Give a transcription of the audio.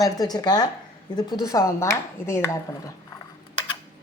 எடுத்து வச்சுருக்கேன். இது புது சாதம் தான். இதையும் இதில் ஆட் பண்ணிக்கலாம்.